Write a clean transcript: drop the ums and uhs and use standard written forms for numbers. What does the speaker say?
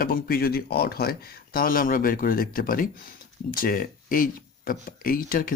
এবং পি যদি অড হয়, তাহলে আমরা বের করে দেখতে পারি যে এইটার।